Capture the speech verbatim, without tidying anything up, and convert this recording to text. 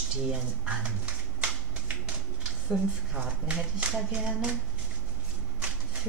Stehen an. Fünf Karten hätte ich da gerne.